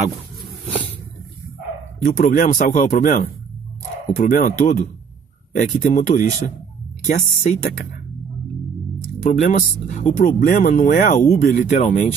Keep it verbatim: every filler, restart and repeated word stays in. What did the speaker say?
E o problema, sabe qual é o problema? O problema todo é que tem motorista que aceita, cara. O problema, o problema não é a Uber, literalmente.